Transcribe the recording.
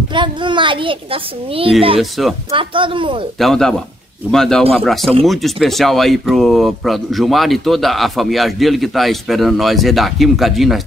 Pra Dona Maria que tá sumida. Isso. Pra todo mundo. Então tá bom. Vou mandar um abração muito especial aí pro Gilmar e toda a família dele que tá esperando nós aí daqui um bocadinho. Nós.